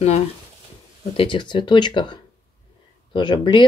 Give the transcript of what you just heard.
На вот этих цветочках тоже блеск.